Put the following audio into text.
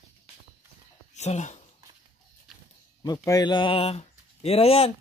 चला मग पहिला ये रयान.